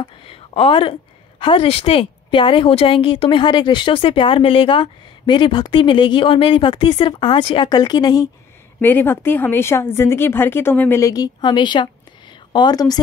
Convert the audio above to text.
और हर रिश्ते प्यारे हो जाएंगी, तुम्हें हर एक रिश्तों से प्यार मिलेगा, मेरी भक्ति मिलेगी। और मेरी भक्ति सिर्फ आज या कल की नहीं, मेरी भक्ति हमेशा ज़िंदगी भर की तुम्हें मिलेगी, हमेशा। और तुमसे।